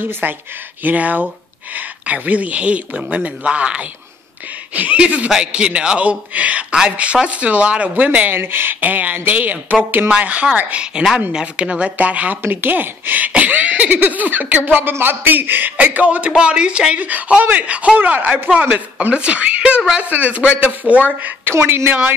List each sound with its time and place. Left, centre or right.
0.0 s a woman's voice: right
8.4 s a woman's voice: right
12.4 s a woman's voice: right
21.2 s a woman's voice: right